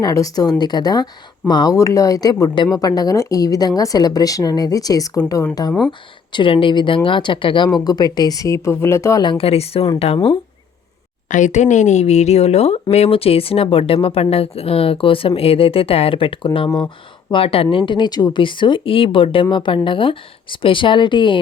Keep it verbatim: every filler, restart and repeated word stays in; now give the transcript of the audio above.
నడుస్తూ ఉంది కదా. మా ఊర్లో అయితే బొడ్డెమ్మ పండగను ఈ విధంగా సెలబ్రేషన్ అనేది చేసుకుంటూ ఉంటాము. చూడండి, ఈ విధంగా చక్కగా ముగ్గు పెట్టేసి పువ్వులతో అలంకరిస్తూ ఉంటాము. అయితే నేను ఈ వీడియోలో మేము చేసిన బొడ్డెమ్మ పండగ కోసం ఏదైతే తయారు పెట్టుకున్నామో వాటన్నింటినీ చూపిస్తూ ఈ బొడ్డెమ్మ పండగ స్పెషాలిటీ.